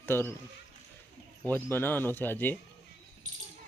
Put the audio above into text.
Watch બનાવવાનો છે આજે.